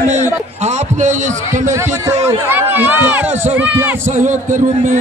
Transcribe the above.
में आपने इस कमेटी को 1100 रुपया सहयोग के रूप में।